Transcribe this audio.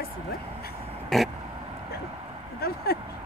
Спасибо. Давай.